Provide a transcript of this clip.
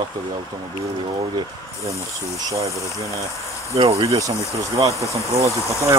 Automobili ovdje, emo su šajbe razbijene. Evo, vidio sam ih kroz grad kad sam prolazio, pa to evo.